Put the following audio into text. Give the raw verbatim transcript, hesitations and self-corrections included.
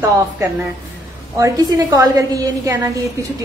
Of करना है और किसी ने कॉल करके ये नहीं कहना कि ईद की छुट्टी।